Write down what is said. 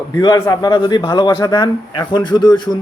Viewers, আপনারা যদি ভালোবাসা দেন, এখন শুধু।